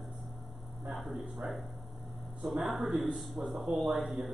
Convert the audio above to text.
MapReduce, right? So MapReduce was the whole idea.